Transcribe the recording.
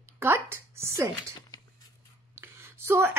Cut set. So